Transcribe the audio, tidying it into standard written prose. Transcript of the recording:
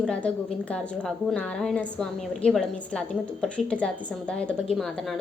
ಸಚಿವರಾದ ಗೋವಿಂದ ಕಾರಜೋಳ ಹಾಗೂ ನಾರಾಯಣಸ್ವಾಮಿ ಅವರಿಗೆ ಒಳ ಮೀಸಲಾತಿ ಮತ್ತು ಪರಿಶಿಷ್ಟ ಜಾತಿ ಸಮುದಾಯದ ಬಗ್ಗೆ ಮಾತನಾಡುತ್ತಿದ್ದಾರೆ.